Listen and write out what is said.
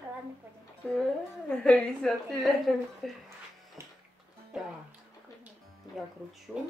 Шоколадный пудинг. Везет тебе. Так, я кручу.